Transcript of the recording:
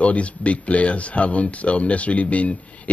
All these big players haven't necessarily been.